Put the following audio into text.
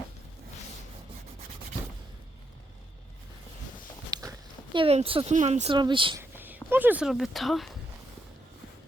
Nie wiem, co tu mam zrobić. Może zrobię to.